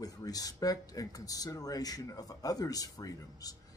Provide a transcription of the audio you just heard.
With respect and consideration of others' freedoms.